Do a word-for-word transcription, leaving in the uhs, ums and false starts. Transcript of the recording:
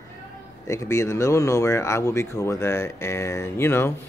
It could be in the middle of nowhere. I will be cool with that. And, you know,